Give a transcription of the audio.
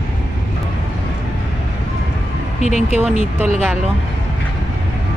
Miren qué bonito el galo.